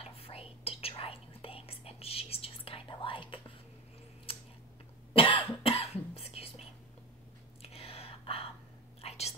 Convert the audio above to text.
Afraid to try new things, and she's just kind of like, excuse me. I just